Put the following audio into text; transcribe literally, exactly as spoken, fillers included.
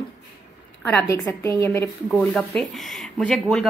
और आप देख सकते हैं ये मेरे गोलगप्पे, मुझे गोलगप्पे।